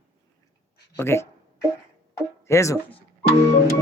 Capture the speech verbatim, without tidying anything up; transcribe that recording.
Ok. Eso.